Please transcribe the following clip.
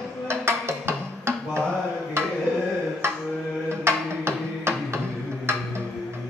Bageshwari.